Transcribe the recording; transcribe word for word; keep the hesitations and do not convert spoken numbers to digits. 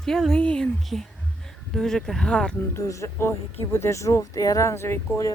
Ялинки. Дуже гарно, дуже. Ой, який буде жовтий, оранжевий колір.